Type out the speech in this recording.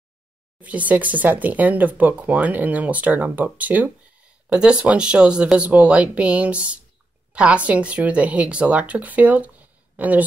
56 is at the end of book 1, and then we'll start on book 2. But this one shows the visible light beams passing through the Higgs electric field, and there's